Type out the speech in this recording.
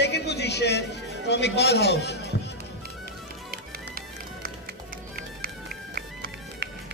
Second position from Iqbal House.